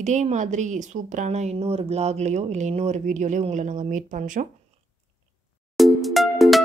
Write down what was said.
இதே மாதிரி சூப்பரான இன்னொரு விலாக்லேயோ இல்லை இன்னொரு வீடியோலையோ உங்களை நாங்கள் மீட் பண்ணுறோம்.